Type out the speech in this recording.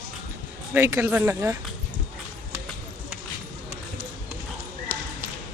Vehicle ಬಂದಾಗ.